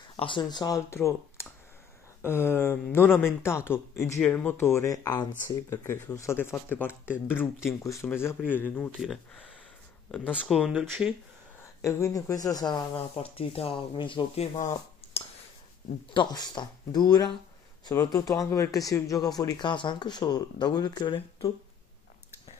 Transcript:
Ha senz'altro non aumentato il giro del motore, anzi, perché sono state fatte partite brutte in questo mese aprile, inutile nasconderci, e quindi questa sarà una partita, come dicevo prima, tosta, dura, soprattutto anche perché si gioca fuori casa, anche solo da quello che ho letto.